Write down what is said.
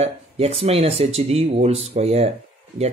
X minus h the whole square.